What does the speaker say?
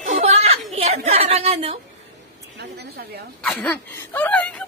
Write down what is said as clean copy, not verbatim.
Umaakyat, parang ano. Bakit ano sabi oh? Aray ko.